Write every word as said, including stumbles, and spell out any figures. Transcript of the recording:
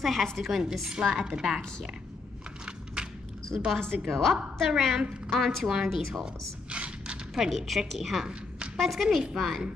It has to go in this slot at the back here. So the ball has to go up the ramp onto one of these holes. Pretty tricky, huh? But it's gonna be fun.